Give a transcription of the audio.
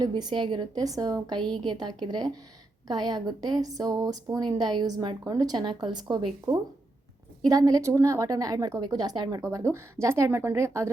ಬಿಸಿಯಾಗಿರುತ್ತೆ, so ಕೈಗೆ ತಾಕಿದರೆ ಗಾಯ ಆಗುತ್ತೆ. ಸೊ ಸ್ಪೂನಿಂದ ಯೂಸ್ ಮಾಡಿಕೊಂಡು ಚೆನ್ನಾಗಿ ಕಲಿಸ್ಕೋಬೇಕು. ಇದಾದಮೇಲೆ ಚೂರ್ನ ವಾಟರ್ನ ಆ್ಯಡ್ ಮಾಡ್ಕೋಬೇಕು, ಜಾಸ್ತಿ ಆ್ಯಡ್ ಮಾಡ್ಕೋಬಾರ್ದು. ಜಾಸ್ತಿ ಆ್ಯಡ್ ಮಾಡ್ಕೊಂಡ್ರೆ ಅದ್ರ.